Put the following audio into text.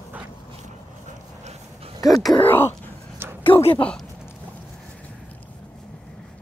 Good girl. Go get ball.